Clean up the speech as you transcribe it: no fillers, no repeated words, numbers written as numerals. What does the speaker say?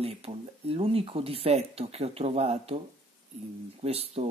L'Apple. L'unico difetto che ho trovato in questo